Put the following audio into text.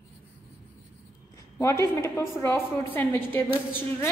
What is made up of raw fruits and vegetables, children?